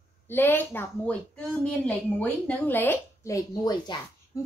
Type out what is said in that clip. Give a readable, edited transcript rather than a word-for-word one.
លេខ11គឺមានលេខ1និងលេខ1ចា។